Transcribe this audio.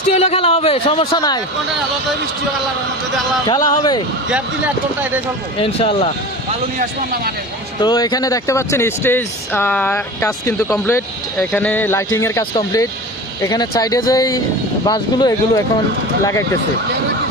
হলে খেলা হবে, সমস্যা নাই, খেলা হবে ইনশাআল্লাহ। তো এখানে দেখতে পাচ্ছেন স্টেজ কাজ কিন্তু কমপ্লিট, এখানে লাইটিং এর কাজ কমপ্লিট। এখানে সাইডে যেই বাঁশগুলো এগুলো এখন লাগাইতেছে।